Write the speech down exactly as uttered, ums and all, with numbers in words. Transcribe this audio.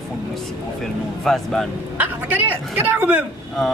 Fon dlo sik, on fait nos vase ba nous. Ah, regardez, regardez vous même.